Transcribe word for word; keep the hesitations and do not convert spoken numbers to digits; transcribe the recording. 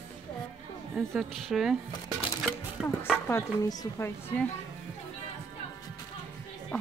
Za trzy. Och, spadł mi, słuchajcie.